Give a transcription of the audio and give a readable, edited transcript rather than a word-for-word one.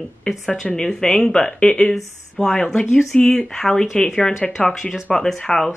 It's such a new thing, but it is wild. Like, you see Hallie Kate, if you're on TikTok, she just bought this house.